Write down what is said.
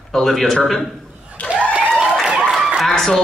Olivia Turpin. Axel